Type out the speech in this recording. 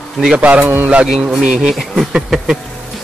Hindi ka parang laging umihi.